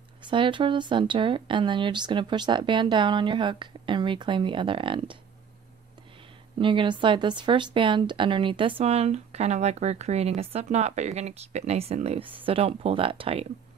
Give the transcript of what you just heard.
Slide it towards the center, and then you're just going to push that band down on your hook and reclaim the other end. And you're going to slide this first band underneath this one, kind of like we're creating a slipknot, but you're going to keep it nice and loose, so don't pull that tight.